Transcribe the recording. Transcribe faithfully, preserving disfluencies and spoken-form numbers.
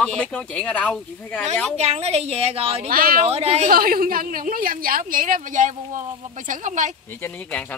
Có biết nói chuyện ở đâu, chị phải ra dấu. Nó nhức răng nó đi về rồi, đi vô lựa đi. Ơi, ông Nhân này ông nói dâm vợ ông vậy đó mà về mày xử không đây. Vậy chứ nó nhức răng sao?